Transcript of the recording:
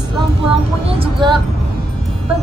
Lampu-lampunya juga.